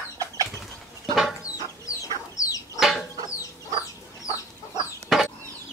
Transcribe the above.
(no speech)